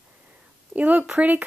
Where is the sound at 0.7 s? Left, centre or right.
Centre.